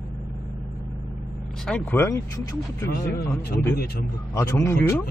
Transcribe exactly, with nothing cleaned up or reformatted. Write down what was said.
사장님 고향이 충청도 쪽이세요? 아, 아니, 전북이에요, 전북. 아, 전북이에요?